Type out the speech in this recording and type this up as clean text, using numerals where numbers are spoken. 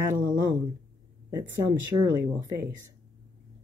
Battle alone that some surely will face.